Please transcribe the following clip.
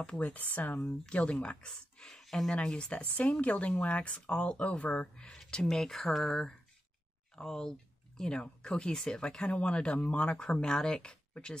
With some gilding wax. And then I used that same gilding wax all over to make her all, you know, cohesive. I kind of wanted a monochromatic, which is